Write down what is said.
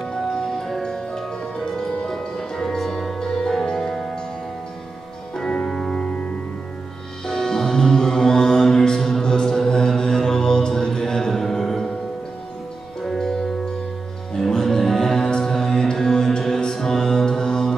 My number one, you're supposed to have it all together. And when they ask how you doing, just smile, tell 'em.